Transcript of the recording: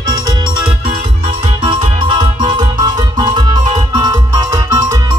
(no speech)